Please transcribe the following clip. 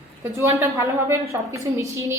তো জোয়ানটা ভালোভাবে সব কিছু মিশিয়ে নিয়ে।